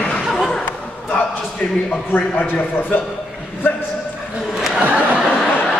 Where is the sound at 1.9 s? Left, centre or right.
Left.